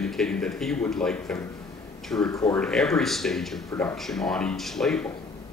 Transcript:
Indicating that he would like them to record every stage of production on each label.